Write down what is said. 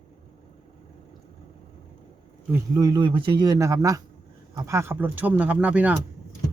ลุยลุยลุยพระเชียงยืนนะครับนะ เอาผ้าขับรถชมนะครับนะพี่น้อง